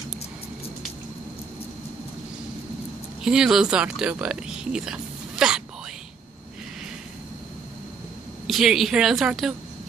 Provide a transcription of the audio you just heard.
His name is Lizardo, but he's a fat boy. You hear Lizardo?